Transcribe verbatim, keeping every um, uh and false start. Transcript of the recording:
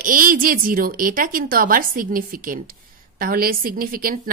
এই যে জিরো, এটা কিন্তু আবার সিগনিফিকেন্ট। তাহলে সিগনিফিকেন্ট।